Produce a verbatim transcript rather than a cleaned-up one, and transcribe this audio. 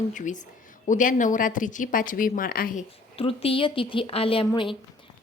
पंचवीस. उद्या नवरात्रीची पाचवी माळ आहे. तृतीय तिथी आल्यामुळे.